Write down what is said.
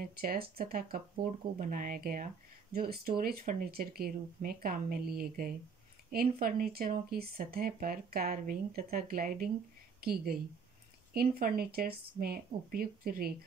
Chest तथा cupboard को बनाया गया, जो स्टोरेज फर्नीचर के रूप में काम में लिए गए। इन फर्नीचरों की सतह पर कार्विंग तथा ग्लाइडिंग की गई। इन फर्नीचर्स में उपयुक्त रेखा।